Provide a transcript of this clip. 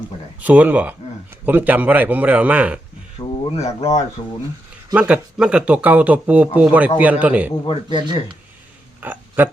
ก็ได้ ศูนย์บ่ เออ ผมจำบ่ได้ผมบ่ได้เอามา ศูนย์หลักร้อยศูนย์ มันก็ตัวเก่าตัวปูปูบ่ได้เปลี่ยนตัวนี้ ปูบ่ได้เปลี่ยนดิ ก็